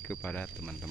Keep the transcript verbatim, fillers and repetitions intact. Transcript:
kepada teman-teman.